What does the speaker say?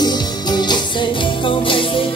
Oui, je sais qu'en vrai c'est.